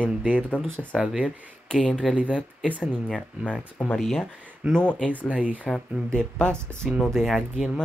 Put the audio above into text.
Entender, dándose a saber que en realidad esa niña, Max o María, no es la hija de Paz, sino de alguien más.